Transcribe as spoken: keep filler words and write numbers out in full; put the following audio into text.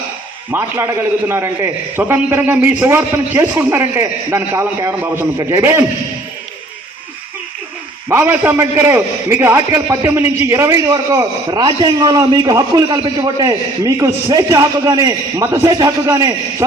మాట్లాడగలుగుతున్నారంటే, స్వతంత్రంగా మీ సువార్తను చేసుకుంటున్నారంటే దాని కాలం కేవలం బాబాసాహెబ్ అంబేద్కర్. జై భీమ్. బాబాసాహెబ్ అంబేద్కర్ మీకు ఆర్టికల్ పద్దెనిమిది నుంచి ఇరవై ఐదు వరకు రాజ్యాంగంలో మీకు హక్కులు కల్పించబట్టే మీకు స్వేచ్ఛ హక్కు కానీ, మత స్వేచ్ఛ హక్కు కానీ.